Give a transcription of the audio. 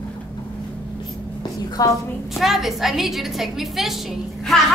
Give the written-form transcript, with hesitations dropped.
You called me? Travis, I need you to take me fishing. Ha.